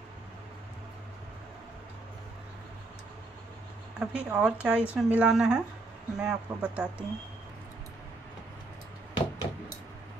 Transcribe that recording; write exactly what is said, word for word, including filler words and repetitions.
अभी और क्या इसमें मिलाना है मैं आपको बताती हूँ।